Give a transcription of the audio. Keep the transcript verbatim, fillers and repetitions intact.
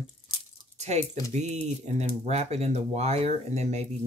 Take the bead and then wrap it in the wire and then maybe